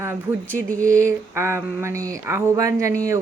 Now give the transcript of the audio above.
ভুজ্জি দিয়ে মানে আহ্বান জানিয়ে।